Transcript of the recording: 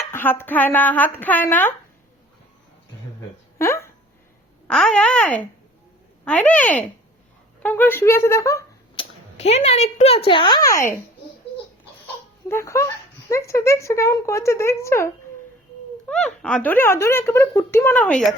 হাত খায় না, হাত খায় না। হ্যাঁ, আয় আয় আয় রে, কেমন করে শুয়ে আছে দেখো। খেয়ে না, আর একটু আছে, আয়। দেখো, দেখছো দেখছো কেমন করছে, দেখছো? আদরে আদরে একেবারে কুট্টি মানা হয়ে যাচ্ছে।